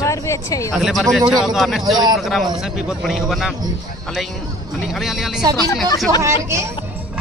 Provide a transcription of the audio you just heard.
बार भी अच्छा ही होगा। अगले बार भी अच्छा होगा और नेक्स्ट जो भी प्रोग्राम होगा, उसमें भी बहुत बढ़िया होगा ना। Aling, aling, aling. Sabin ko johar ge.